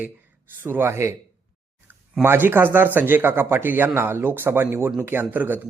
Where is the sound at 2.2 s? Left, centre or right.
Right.